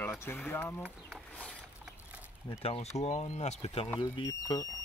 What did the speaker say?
L'accendiamo, mettiamo su on, aspettiamo due beep.